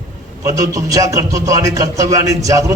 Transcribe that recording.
परंतु तुमच्या कर्तृत्व आणि कर्तव्य आणि जागृत.